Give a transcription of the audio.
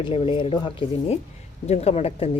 ಕಡಲೆಬೇಳೆ ಎರಡು ಹಾಕಿದ್ದೀನಿ. ಜುಂಕ ಮಾಡೋಕ್ಕೆ ತಂದಿದ್ದೀನಿ.